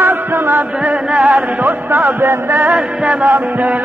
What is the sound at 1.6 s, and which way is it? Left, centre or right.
Music, right.